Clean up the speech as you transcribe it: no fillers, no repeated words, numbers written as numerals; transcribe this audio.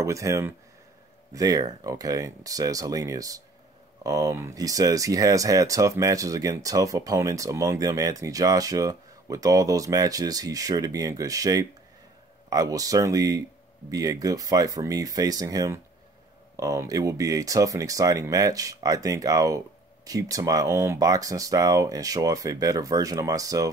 With him there, okay, says Helenius. He says he has had tough matches against tough opponents, among them Anthony Joshua. With all those matches, he's sure to be in good shape. I will certainly be a good fight for me facing him. It will be a tough and exciting match. I think I'll keep to my own boxing style and show off a better version of myself.